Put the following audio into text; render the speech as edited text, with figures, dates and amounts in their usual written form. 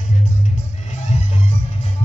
(no speech)